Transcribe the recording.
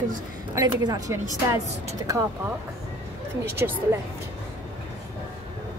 Because I don't think there's actually any stairs to the car park. I think it's just the lift.